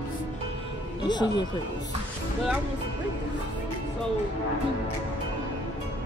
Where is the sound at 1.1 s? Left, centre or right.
Centre.